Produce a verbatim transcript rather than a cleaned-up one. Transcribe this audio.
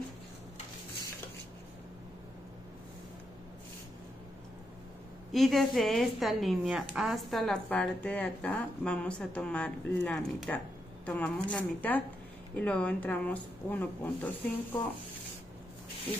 Y desde esta línea hasta la parte de acá vamos a tomar la mitad. Tomamos la mitad y luego entramos uno punto cinco y